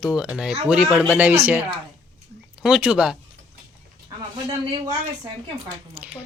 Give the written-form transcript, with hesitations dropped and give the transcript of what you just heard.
અને અહીં પૂરી પણ બનાવી છે. હું છું બા? આમાં બદામ ને એવું આવે છે, એમ કેમ કાઢું?